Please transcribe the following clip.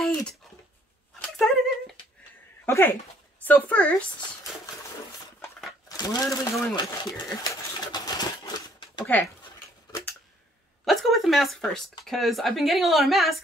I'm excited. Okay, so first, what are we going with here? Okay, let's go with the mask first, because I've been getting a lot of masks.